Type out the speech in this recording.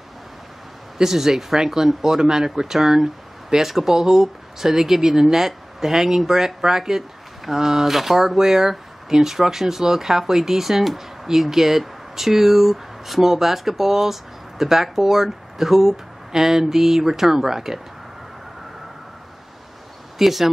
This is a Franklin automatic return basketball hoop. So they give you the net, the hanging bracket, the hardware. The instructions look halfway decent. You get two small basketballs, the backboard, the hoop, and the return bracket. The assembly.